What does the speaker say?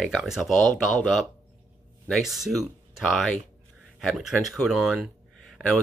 I got myself all dolled up, nice suit, tie, had my trench coat on, and I was